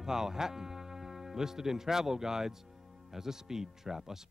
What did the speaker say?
Powhatan, listed in travel guides as a speed trap.